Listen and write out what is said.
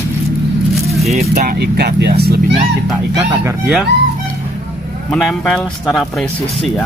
Kita ikat ya, selebihnya kita ikat agar dia menempel secara presisi ya.